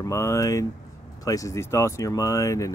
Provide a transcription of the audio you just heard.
Mind, places these thoughts in your mind, and